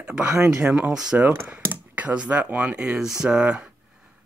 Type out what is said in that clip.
Behind him also, because that one is